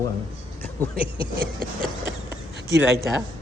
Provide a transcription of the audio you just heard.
Orang. Kira aja.